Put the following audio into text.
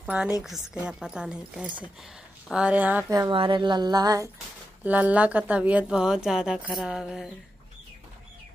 पानी घुस गया, पता नहीं कैसे। और यहाँ पे हमारे लल्ला है, लल्ला का तबीयत बहुत ज़्यादा ख़राब है।